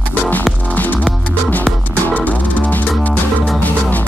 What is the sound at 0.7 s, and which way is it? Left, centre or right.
Music, left.